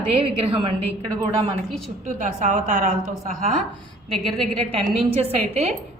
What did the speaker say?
అదే విగ్రహం అండి. ఇక్కడ కూడా మనకి చుట్టూ దశావతారాలతో సహా దగ్గర దగ్గర 10 ఇంచెస్ అయితే.